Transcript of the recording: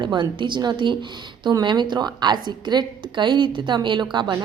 બનતી જ નથી. તો મેં મિત્રો, આ સિક્રેટ કઈ રીતે તમે એ લોકો બનાવે.